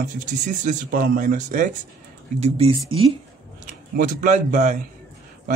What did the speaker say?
56 raised to the power minus x with the base e multiplied by